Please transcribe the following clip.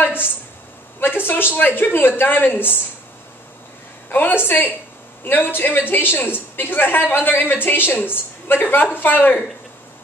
Like a socialite dripping with diamonds. I want to say no to invitations because I have other invitations, like a Rockefeller.